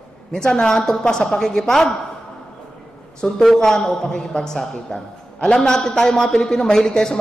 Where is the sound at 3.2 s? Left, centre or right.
Left.